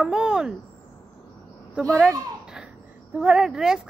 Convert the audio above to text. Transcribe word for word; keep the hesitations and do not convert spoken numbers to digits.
अमूल, तुम्हारा तुम्हारा ड्रेस।